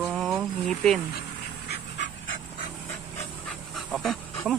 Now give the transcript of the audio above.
Yung ngipin. Okay, come on.